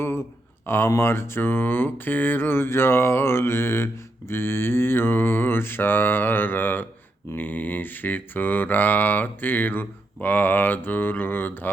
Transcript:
আমার চোখের জলে দিও সারা নিশীথ রাতের বাদল।